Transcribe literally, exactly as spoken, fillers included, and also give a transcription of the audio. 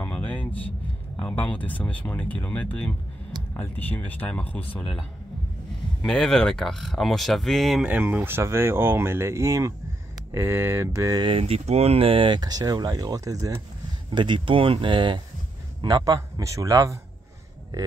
ה range, ארבע מאות עשרים ושמונה קילומטרים על תשעים ושניים אחוז סוללה. מעבר לכך, המושבים הם מושבי עור מלאים, בדיפון, קשה אולי לראות את זה, בדיפון נאפה משולב.